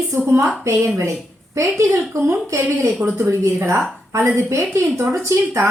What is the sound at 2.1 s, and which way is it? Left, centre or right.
Speech, right.